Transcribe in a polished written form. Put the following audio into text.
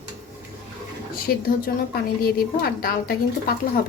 সিদ্ধর জন্য পানি দিয়ে দিব। আর ডালটা কিন্তু পাতলা হবে।